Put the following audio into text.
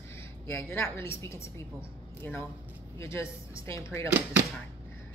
Yeah, you're not really speaking to people, you know. You're just staying prayed up at this time.